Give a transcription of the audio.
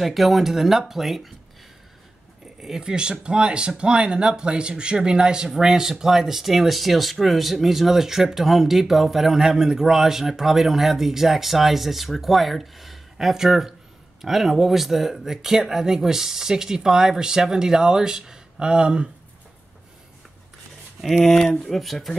That go into the nut plate. If you're supplying the nut plates, it would sure be nice if Rand supplied the stainless steel screws. It means another trip to Home Depot if I don't have them in the garage, and I probably don't have the exact size that's required. After, I don't know, what was the kit? I think was $65 or $70. And, oops, I forgot.